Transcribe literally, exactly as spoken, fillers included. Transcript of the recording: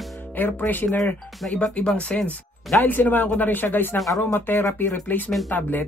Air freshener na iba't ibang scents. Dahil sinamahan ko na rin siya guys ng aromatherapy replacement tablet.